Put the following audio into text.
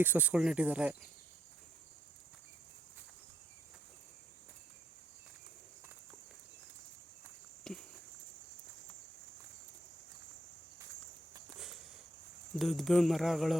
ಸಸ್ಗಳು ನೆಟ್ಟಿದ್ದಾರೆ. ದೊಡ್ಡ ಮರಗಳು.